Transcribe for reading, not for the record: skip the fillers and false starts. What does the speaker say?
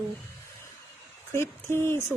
คลิปที่